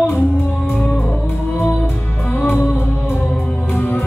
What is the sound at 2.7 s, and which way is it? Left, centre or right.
Music, left.